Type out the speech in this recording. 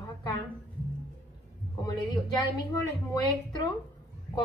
Acá, como le digo, ya mismo les muestro.